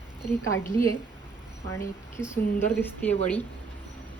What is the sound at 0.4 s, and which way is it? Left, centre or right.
Speech, left.